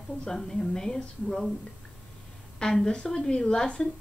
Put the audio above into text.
On the Emmaus Road. And this would be lesson